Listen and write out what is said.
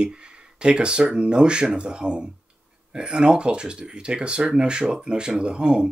Take a certain notion of the home, and all cultures do. You take a certain notion of the home.